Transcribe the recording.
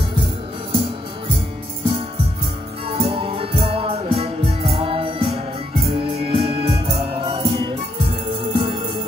Oh, darling, I am free, it's true.